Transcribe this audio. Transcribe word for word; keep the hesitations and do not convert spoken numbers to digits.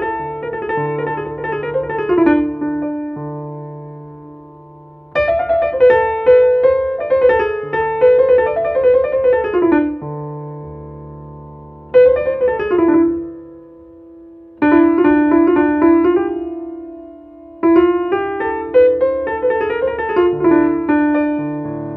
(no speech)